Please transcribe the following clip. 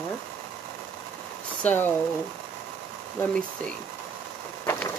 So let me see.